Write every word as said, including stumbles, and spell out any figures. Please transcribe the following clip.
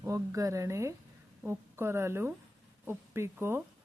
ಒಗ್ಗರಣೆ, ಒಕ್ಕೊರಲು, ಒಪ್ಪಿಕೊ.